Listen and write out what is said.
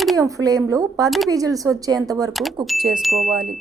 Medium ఫ్లేమ్లో 10 whistles వచ్చేంత వరకు కుక్ చేసుకోవాలి.